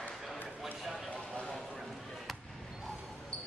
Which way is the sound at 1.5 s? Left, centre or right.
Centre.